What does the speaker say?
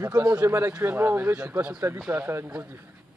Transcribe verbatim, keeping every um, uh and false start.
Vu comment j'ai mal actuellement, en vrai, je suis pas sûr que la vis, ça va faire une grosse diff.